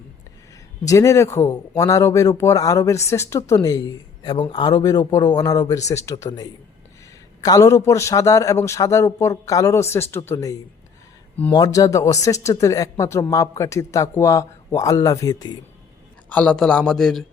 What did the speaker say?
জেনে রেখো, অনারবের উপর আরবের শ্রেষ্ঠত্ব নেই এবং আরবের উপরও অনারবের শ্রেষ্ঠত্ব নেই। কালোর উপর সাদার এবং সাদার উপর কালোরও শ্রেষ্ঠত্ব নেই। মর্যাদা ও শ্রেষ্ঠত্বের একমাত্র মাপকাঠি তাকওয়া ও আল্লাহ ভীতি। আল্লাহ তাআলা আমাদের।